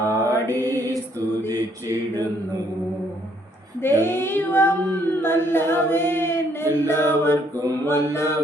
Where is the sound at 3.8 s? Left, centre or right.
Left.